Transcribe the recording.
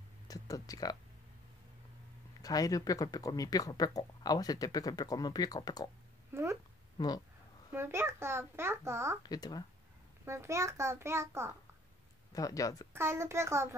ちょっと違う。カエルぴょこぴょこ、みぴょこぴょこ。合わせてぴょこぴょこ、むぴょこぴょこ。む。む。むぴょこぴょこ。言ってごらん。むぴょこぴょこ。そう、上手。カエルぴょこ。